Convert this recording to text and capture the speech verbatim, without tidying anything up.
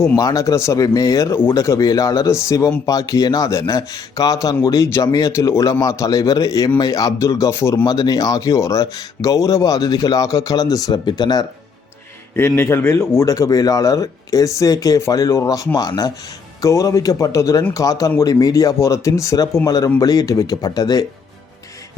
மாநகர சபை மேயர் ஊடகவியலாளர் சிவம் பாக்கியநாதன், காத்தான்குடி ஜமியத்துல் உலமா தலைவர் எம் ஐ அப்துல் கஃபூர் மதனி ஆகியோர் கௌரவ அதிதிகளாக கலந்து சிறப்பித்தனர். இந்நிகழ்வில் ஊடகவியலாளர் S A K ஃபலிலுர் Rahman கௌரவிக்கப்பட்டதுடன் Kattankudy media போரத்தின் சிறப்பு மலரும் வெளியிட்டு வைக்கப்பட்டது.